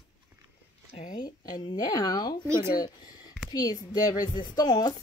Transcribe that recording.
All right, and now for the piece de resistance.